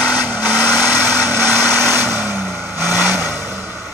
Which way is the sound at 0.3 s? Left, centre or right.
Right.